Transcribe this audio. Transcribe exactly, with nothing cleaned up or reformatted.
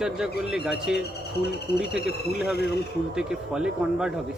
পরিচর্যা করলে গাছের ফুল কুঁড়ি থেকে ফুল হবে এবং ফুল থেকে ফলে কনভার্ট হবে।